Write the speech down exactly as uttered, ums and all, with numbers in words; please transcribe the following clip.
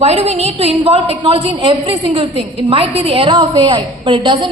Why do we need to involve technology in every single thing? It might be the era of A I, but it doesn't.